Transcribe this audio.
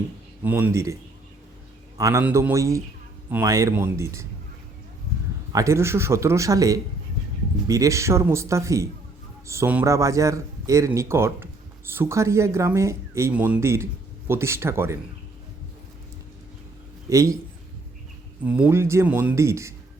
মন্দিরে, আনন্দময়ী মায়ের মন্দির। 1817 সালে বীরেশ্বর মুস্তাফি সোমরা বাজার এর নিকট সুখারিয়া গ্রামে এই মন্দির প্রতিষ্ঠা করেন। এই মূল যে মন্দির।